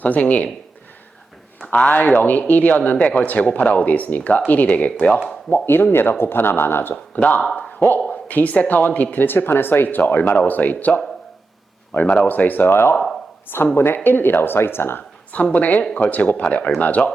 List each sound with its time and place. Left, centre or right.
0.0 s speech: left
1.6 s speech: left
1.9 s speech: left
5.5 s speech: left
7.7 s a sound: left
8.1 s speech: left
12.0 s speech: left
12.3 s speech: left
13.7 s speech: left
15.5 s speech: left